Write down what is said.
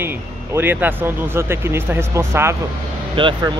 Orientação de um zootecnista responsável pela